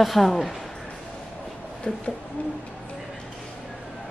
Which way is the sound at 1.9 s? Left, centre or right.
Left.